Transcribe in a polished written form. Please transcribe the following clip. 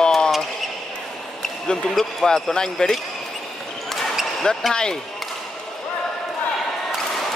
Dương Trung Đức và Tuấn Anh về đích. Rất hay.